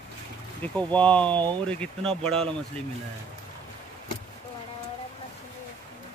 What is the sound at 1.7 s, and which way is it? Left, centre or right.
Speech, centre.